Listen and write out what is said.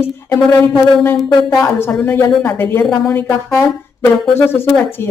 Hemos realizado una encuesta a los alumnos y alumnas del IES Ramón y Cajal de los cursos ESO y Bachiller.